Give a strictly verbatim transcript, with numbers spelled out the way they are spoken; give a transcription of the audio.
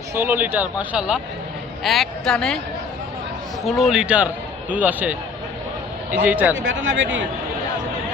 ষোলো লিটার, মাশাল্লাহ, এক টানে ষোলো লিটার দুধ আসে। এই যে এইটার। বেটা না বেটি?